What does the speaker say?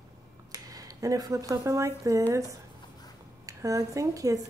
And it flips open like this. Hugs and kisses.